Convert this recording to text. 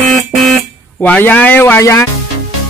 Wayahe wayahe.